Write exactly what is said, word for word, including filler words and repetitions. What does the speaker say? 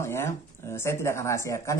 Ya. Eh, saya tidak akan rahasiakan.